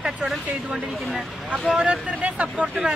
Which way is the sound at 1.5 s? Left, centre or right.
Right.